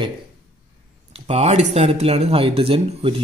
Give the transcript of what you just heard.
അപ്പൊ ആ അടിസ്ഥാനത്തിലാണ് ഹൈഡ്രജൻ ഒരു